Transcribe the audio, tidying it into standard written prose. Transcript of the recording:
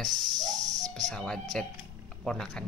Pesawat jet ponakan.